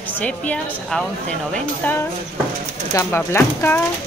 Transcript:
Sepias a 11,90, gamba blanca.